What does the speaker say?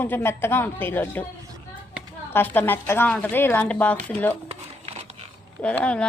కొంచెం మెత్తగా ఉంటుంది ఈ లడ్డు, కాస్త మెత్తగా ఉంటుంది. ఇలాంటి బాక్సుల్లో. ఇలా.